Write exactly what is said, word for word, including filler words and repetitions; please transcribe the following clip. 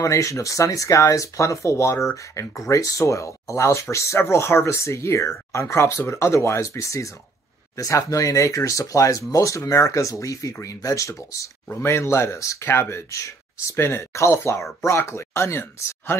Combination of sunny skies, plentiful water, and great soil allows for several harvests a year on crops that would otherwise be seasonal. This half million acres supplies most of America's leafy green vegetables: romaine lettuce, cabbage, spinach, cauliflower, broccoli, onions, honey.